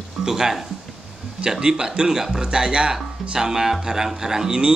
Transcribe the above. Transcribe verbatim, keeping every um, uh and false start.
Tuhan. Jadi Pak Dul nggak percaya sama barang-barang ini.